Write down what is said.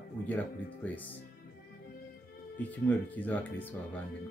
ugera kuri twese. Icyumweru cyiza abakristo bavandimwe.